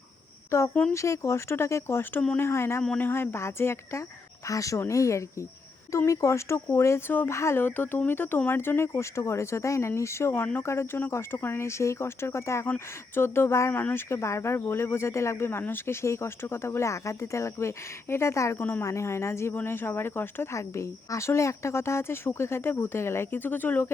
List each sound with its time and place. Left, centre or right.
0.5 s speech: left
3.0 s speech: left
4.4 s speech: left
7.6 s speech: left
8.9 s speech: left
18.6 s speech: left
18.9 s speech: left
20.5 s speech: left